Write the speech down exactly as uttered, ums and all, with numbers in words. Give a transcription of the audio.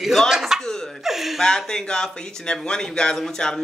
God is good. But I thank God for each and every one of you guys. I want y'all to